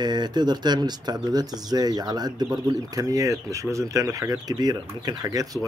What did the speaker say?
تقدر تعمل استعدادات إزاي على قد برضو الإمكانيات، مش لازم تعمل حاجات كبيرة، ممكن حاجات صغيرة.